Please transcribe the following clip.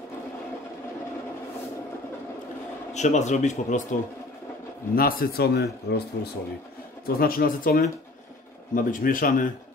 Trzeba zrobić po prostu nasycony roztwór soli. Co znaczy nasycony? Ma być mieszany.